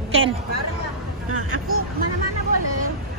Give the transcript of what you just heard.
Ken. Nah, aku mana-mana boleh.